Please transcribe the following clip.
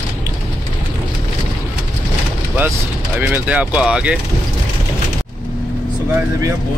बस अभी मिलते हैं आपको आगे। सो गाइस अभी हम पहुंच